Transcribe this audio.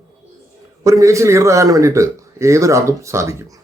ഒരു മികച്ച ലീഡറാകാൻ വേണ്ടിയിട്ട് ഏതൊരാൾക്കും സാധിക്കും.